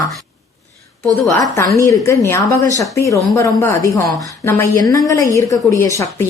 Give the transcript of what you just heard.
பொதுவா தண்ணீருக்கு ஞாபக சக்தி ரொம்ப ரொம்ப அதிகம். நம்ம எண்ணங்களை ஈர்க்கக்கூடிய சக்தி.